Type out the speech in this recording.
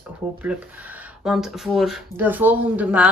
Hopelijk. Want voor de volgende maand.